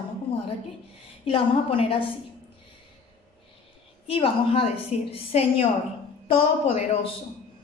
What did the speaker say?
Vamos a acomodar aquí y la vamos a poner así. Y vamos a decir: Señor Todopoderoso,